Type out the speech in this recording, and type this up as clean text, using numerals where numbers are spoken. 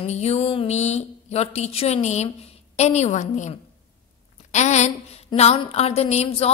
You, me, your teacher name, anyone name. And noun are the names